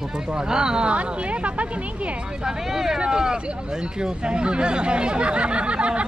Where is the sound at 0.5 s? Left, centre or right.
Right.